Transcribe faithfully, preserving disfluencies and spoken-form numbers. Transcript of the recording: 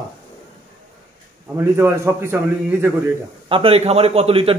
আমার নিজে সব কিছু আমি নিজে করি। এটা আপনার এই খামারে কত লিটার?